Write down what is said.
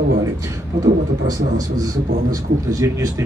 Потом это пространство засыпалось крупнозернистым.